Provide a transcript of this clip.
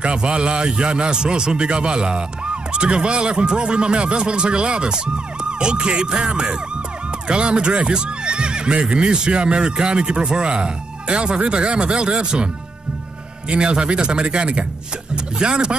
Καβάλα για να σώσουν την Καβάλα. Στην Καβάλα έχουν πρόβλημα με αδέσποτες αγελάδες. Οκ, πάμε. Καλά, μην τρέχεις. Με γνήσια αμερικάνικη προφορά. Α, Β, Γ, Δ, Ε. Είναι ΑΒ στα αμερικάνικα. Γιάννη.